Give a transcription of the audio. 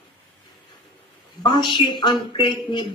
Ваші анкетні.